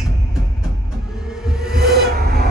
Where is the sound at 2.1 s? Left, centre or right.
Right.